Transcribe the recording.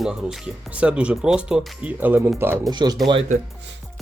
Нагрузки. Все дуже просто і елементарно. Ну що ж, давайте.